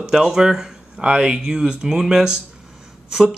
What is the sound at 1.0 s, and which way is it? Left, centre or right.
Speech, right.